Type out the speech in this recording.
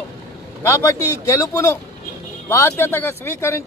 కాబట్టి ఈ గెలుపును బాధ్యతగా స్వీకరించి.